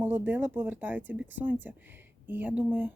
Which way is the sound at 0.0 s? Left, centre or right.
Centre.